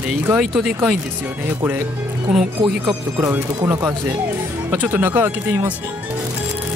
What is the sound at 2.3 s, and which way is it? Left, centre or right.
Speech, centre.